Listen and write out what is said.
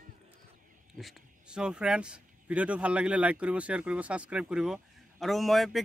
চ' ফ্ৰেণ্ডছ, ভিডিঅ'টো ভাল লাগিলে লাইক কৰিব, শ্বেয়াৰ কৰিব, ছাবস্ক্ৰাইব কৰিব। আৰু মই।